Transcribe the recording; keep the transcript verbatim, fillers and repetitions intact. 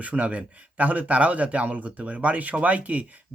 শোনাবেন, তাহলে তারাও যাতে আমল করতে পারে। বাড়ির সবাইকে।